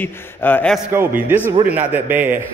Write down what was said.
Ask Scobie. This is really not that bad.